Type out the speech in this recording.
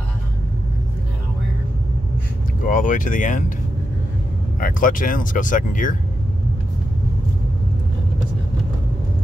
Now where? Go all the way to the end. All right, clutch in. Let's go second gear.